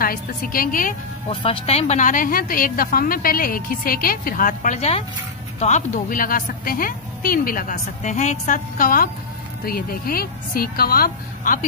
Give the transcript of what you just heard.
आहिस्ता सिकेंगे और first time बना रहे हैं तो एक दफा में पहले एक ही सेके, फिर हाथ पड़ जाए तो आप दो भी लगा सकते हैं, तीन भी लगा सकते हैं एक साथ कबाब। तो ये देखें सीख कबाब आप।